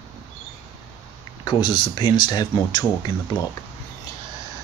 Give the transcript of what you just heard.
Causes the pins to have more torque in the block.